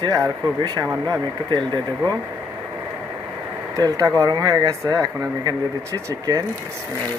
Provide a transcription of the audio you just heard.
আর খুবই সামান্য আমি একটু তেল দিয়ে দেবো। তেলটা গরম হয়ে গেছে, এখন আমি এখানে দিয়ে দিচ্ছি চিকেন।